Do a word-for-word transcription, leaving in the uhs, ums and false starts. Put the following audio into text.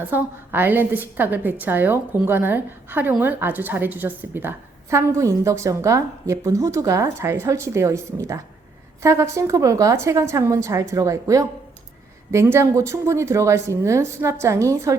아일랜드 식탁을 배치하여 공간을 활용을 아주 잘해주셨습니다. 삼 구 인덕션과 예쁜 후드가 잘 설치되어 있습니다. 사각 싱크 볼과 채광 창문 잘 들어가 있고요. 냉장고 충분히 들어갈 수 있는 수납장이 설